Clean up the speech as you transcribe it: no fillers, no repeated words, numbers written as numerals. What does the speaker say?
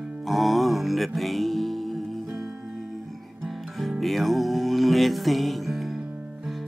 On the pain, the only thing.